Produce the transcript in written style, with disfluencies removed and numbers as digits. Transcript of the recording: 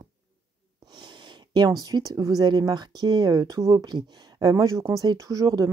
Et ensuite, vous allez marquer tous vos plis. Moi, je vous conseille toujours de